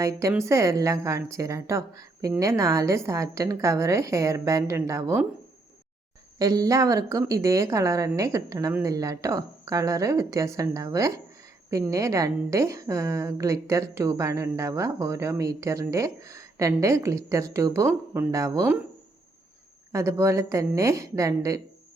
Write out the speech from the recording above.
Items എല്ലാം കാണിച്ചു തരാം കേട്ടോ. പിന്നെ 4 satin cover hair band ഉണ്ടാവും. എല്ലാവർക്കും ഇതേ കളർ തന്നെ കിട്ടണം എന്നില്ല കേട്ടോ, കളറ് വ്യത്യാസം ഉണ്ടാവുക. പിന്നെ 2 ഗ്ലിറ്റർ ട്യൂബാണ് ഉണ്ടാവുക. ഓരോ മീറ്ററിന്റെ 2 ഗ്ലിറ്റർ ട്യൂബും ഉണ്ടാവും. അതുപോലെ തന്നെ 2